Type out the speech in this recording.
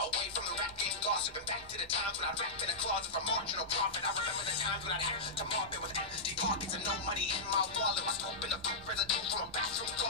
Away from the rap game gossip and back to the times when I rapped in a closet for marginal profit. I remember the times when I'd have to mop it with empty pockets and no money in my wallet. Was scoping the residue from a bathroom.